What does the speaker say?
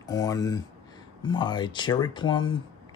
On my cherry plum.